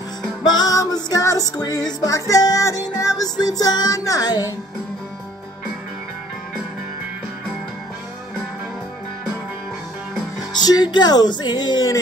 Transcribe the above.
Mama's got a squeeze box, Daddy never sleeps at night. She goes in.